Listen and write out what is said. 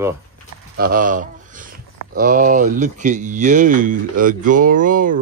Oh, look at you, Agora.